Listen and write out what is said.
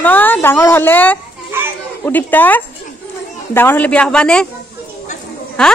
ন ডাঙৰ হলে উদীপ্তা, ডাঙৰ হলে বিয়া হবানে? হা?